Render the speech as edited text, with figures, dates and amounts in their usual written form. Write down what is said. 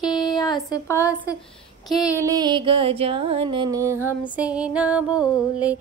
के आस पास खेले गजानन हमसे ना बोले।